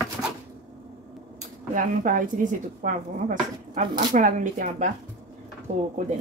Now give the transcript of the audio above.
La nou pa itilize tout pwavwon an, paske m ap pran la nou mete anba pou kodenn.